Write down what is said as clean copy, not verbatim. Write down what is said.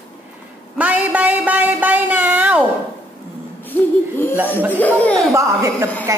Bay bay bay bay nào. Lợn vẫn không từ bỏ việc đập cánh.